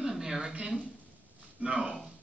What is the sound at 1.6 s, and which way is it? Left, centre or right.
Speech, right.